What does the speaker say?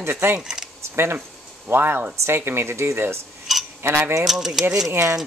To think, it's been a while it's taken me to do this, and I'm able to get it in.